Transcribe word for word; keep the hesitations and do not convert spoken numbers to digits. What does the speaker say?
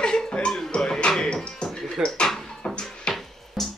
That just go ahead.